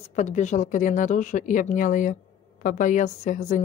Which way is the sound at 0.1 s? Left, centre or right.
Left.